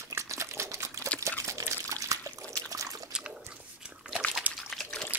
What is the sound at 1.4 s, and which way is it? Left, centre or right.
Water, right.